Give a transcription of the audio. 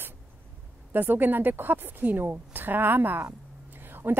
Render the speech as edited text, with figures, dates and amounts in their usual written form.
Das sogenannte Kopfkino, Drama. Und